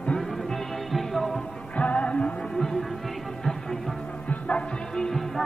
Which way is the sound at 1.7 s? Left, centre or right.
Left.